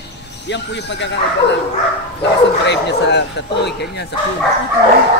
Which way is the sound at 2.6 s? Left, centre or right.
Left.